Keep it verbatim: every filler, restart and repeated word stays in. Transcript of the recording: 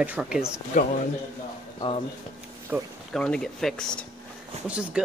My truck is gone. Um, go, gone to get fixed, which is good.